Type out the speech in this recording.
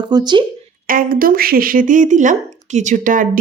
কুচি। একদম শেষে দিয়ে দিলাম কিছুটা।